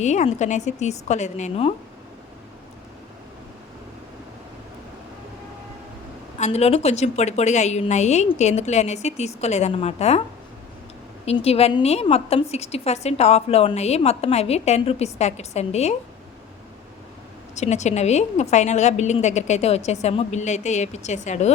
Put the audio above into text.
అందుకనేసి తీసుకోలేదు నేను. అందులోనూ కొంచెం పొడి పొడిగా అయి ఉన్నాయి, ఇంకెందుకులే అనేసి తీసుకోలేదన్నమాట. ఇంక ఇవన్నీ మొత్తం 60% ఆఫ్లో ఉన్నాయి. మొత్తం అవి 10 రూపీస్ ప్యాకెట్స్ అండి, చిన్న చిన్నవి. ఫైనల్గా బిల్లింగ్ దగ్గరికి అయితే వచ్చేసాము. బిల్ అయితే వేపించేశాడు.